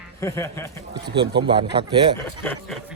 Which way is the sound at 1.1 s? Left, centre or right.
Centre.